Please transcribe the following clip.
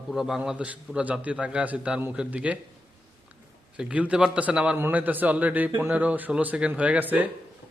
পুরো বাংলাদেশ, পুরো জাতি তাকা আছে তার মুখের দিকে। সে গিলতে পারতেছে না। আমার মনে হইতেছে অলরেডি 15-16 সেকেন্ড হয়ে গেছে।